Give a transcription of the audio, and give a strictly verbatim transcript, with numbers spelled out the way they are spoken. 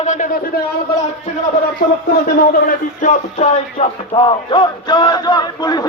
দোষীদের আড়াল করা হচ্ছে কেন? পদার্থ মুখ্যমন্ত্রী মমতা ব্যানার্জি, জবাব চাই, জবাব দাও। জবাব চাই, জবাব। পুলিশ।